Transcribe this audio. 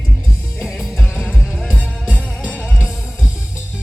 แทนตา